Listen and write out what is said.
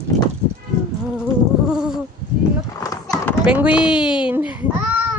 Penguin.